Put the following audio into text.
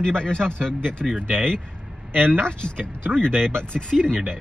About yourself to get through your day, and not just get through your day, but succeed in your day.